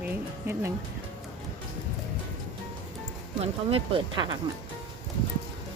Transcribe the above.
นี้นิดนึง เหมือนเขาไม่เปิดทางอะ